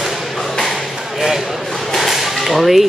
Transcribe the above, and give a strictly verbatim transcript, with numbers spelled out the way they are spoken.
Ollie.